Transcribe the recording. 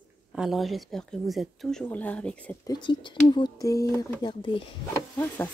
Alors j'espère que vous êtes toujours là avec cette petite nouveauté. Regardez, ça.